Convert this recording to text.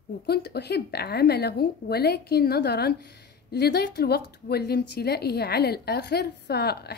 وكنت أحب عمله، ولكن نظرا لضيق الوقت والامتلائه على الآخر.